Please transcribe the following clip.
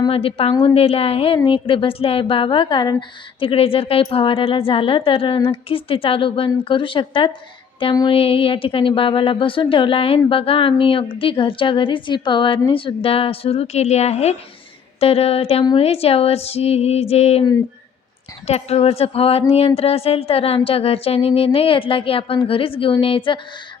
मध्ये पांगून दिले आहे आणि इकडे बसले आहे बाबा, कारण तिकडे जर काही फवारायला झालं तर नक्कीच ते चालू बंद करू शकतात. त्यामुळे या ठिकाणी बाबाला बसून ठेवलं आहे. आणि बघा, आम्ही अगदी घरच्या घरीच ही फवारणीसुद्धा सुरू केली आहे. तर त्यामुळेच यावर्षी ही जे ट्रॅक्टरवरचं फवारणी यंत्र असेल तर आमच्या घरच्यांनी निर्णय घेतला की आपण घरीच घेऊन यायचं.